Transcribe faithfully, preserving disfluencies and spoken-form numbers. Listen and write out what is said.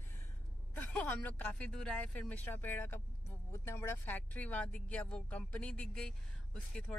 तो हम लोग काफी दूर आए, फिर मिश्रा पेड़ा का उतना बड़ा फैक्ट्री वहां दिख गया, वो कंपनी दिख गई, उसके थोड़ा।